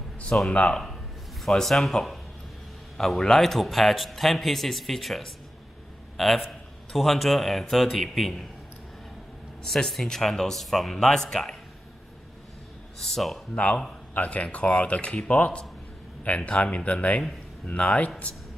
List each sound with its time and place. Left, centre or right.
0.5 s speech: centre
1.4 s a man's voice: centre
9.7 s speech: centre
13.0 s a man's voice: centre
14.1 s speech: left